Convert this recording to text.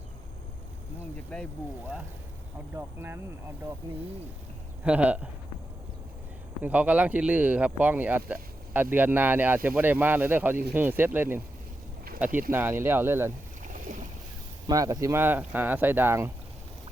น้องอยากได้บัว เอาดอกนั้น เอาดอกนี้ เขากำลังสิรื้อครับ คลองนี่อาจจะเดือนหน้านี่อาจจะบ่ได้มาเลยเด้อ เขาสิรื้อเสร็จเลยนี่ อาทิตย์หน้านี่แล้วเลยล่ะ มาก็สิมาหาใส่ด่าง